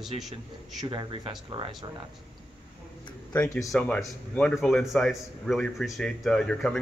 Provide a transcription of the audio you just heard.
Decision, should I revascularize or not? Thank you so much. Wonderful insights. Really appreciate your coming.